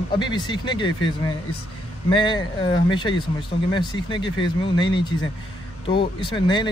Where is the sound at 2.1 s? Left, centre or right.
Centre.